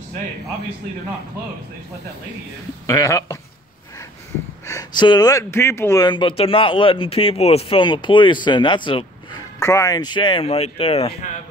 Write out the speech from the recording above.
Say it. Obviously, they're not closed. They just let that lady in. Yeah. So they're letting people in, but they're not letting people with film the police in. That's a crying shame right there.